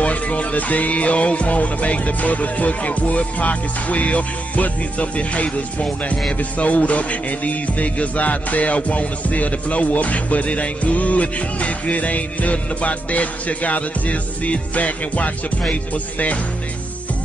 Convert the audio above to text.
From the deal, wanna make the motherfucking wood pocket swell, but these up haters wanna have it sold up, and these niggas out there wanna sell the blow up, but it ain't good, nigga, it ain't nothing about that. You gotta just sit back and watch your paper stack.